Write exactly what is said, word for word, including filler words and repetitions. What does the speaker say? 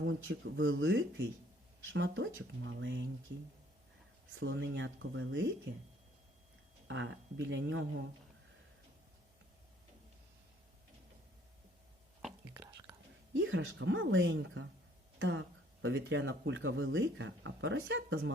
Кавунчик великий, шматочок маленький. Слоненятко велике, а біля нього Іграшка. Іграшка маленька. Так, повітряна кулька велика, а поросятка з